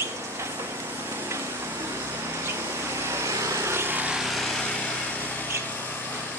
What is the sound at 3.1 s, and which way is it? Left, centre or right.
Vehicle, right.